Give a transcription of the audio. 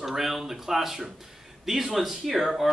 Around the classroom. These ones here are